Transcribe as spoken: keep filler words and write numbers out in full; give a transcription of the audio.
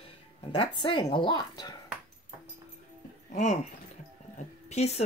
And that's saying a lot. Mm. A piece of